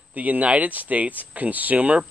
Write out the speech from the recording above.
The United States Consumer